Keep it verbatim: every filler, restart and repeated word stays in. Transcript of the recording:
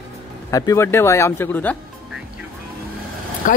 Happy birthday भाई आमच्याकडून. हा. काय?